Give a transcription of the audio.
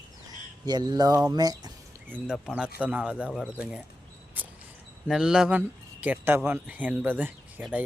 எல்லாமே இந்த பணத்தினால தான் வருதுங்க. நல்லவன் கெட்டவன் என்பது கிடையாது.